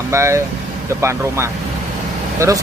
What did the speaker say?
Sampai depan rumah. Terus.